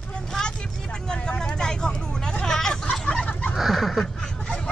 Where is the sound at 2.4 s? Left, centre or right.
Centre.